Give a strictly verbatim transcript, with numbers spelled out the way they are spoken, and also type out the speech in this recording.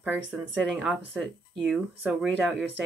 Person sitting opposite you, so read out your statement.